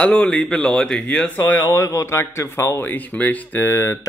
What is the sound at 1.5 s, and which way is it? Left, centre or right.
Mantra, left.